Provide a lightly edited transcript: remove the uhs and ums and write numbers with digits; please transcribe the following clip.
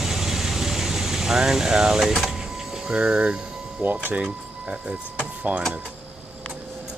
Iron Alley bird watching at its finest.